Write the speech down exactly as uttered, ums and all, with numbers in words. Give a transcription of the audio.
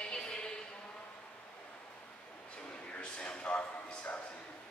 He's leaving tomorrow. So when you hear Sam talking, he stops eating.